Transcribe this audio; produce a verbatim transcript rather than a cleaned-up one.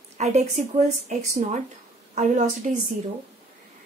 At x equals x naught, our velocity is zero.